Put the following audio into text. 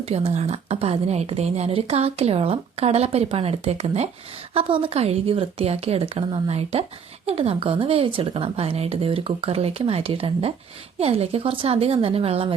ഒന്ന് കാണാം. അപ്പോൾ അതിനായിട്ട് ദേ ഞാനൊരു 1/4 കിലോളം കടലപ്പരിപ്പാണ് എടുത്തേക്കുന്നത്. അപ്പോൾ ഒന്ന് കഴുകി വൃത്തിയാക്കി എടുക്കണം നന്നായിട്ട്. എന്നിട്ട് നമുക്കൊന്ന് വേവിച്ചെടുക്കണം. അപ്പോൾ അതിനായിട്ട് ഇതേ ഒരു കുക്കറിലേക്ക് മാറ്റിയിട്ടുണ്ട്. ഇനി അതിലേക്ക് കുറച്ചധികം തന്നെ വെള്ളം.